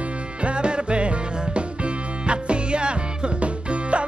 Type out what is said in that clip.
La verbena hacía.